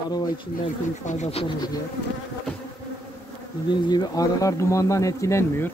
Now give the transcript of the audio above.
Varroa için belki bir faydası olur diye. Bildiğiniz gibi arılar dumandan etkilenmiyor.